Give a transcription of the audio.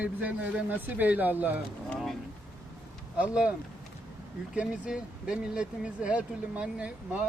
Bize nasip eyle Allah'ım. Amin. Allah'ım ülkemizi ve milletimizi her türlü.